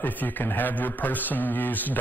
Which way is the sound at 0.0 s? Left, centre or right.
Left.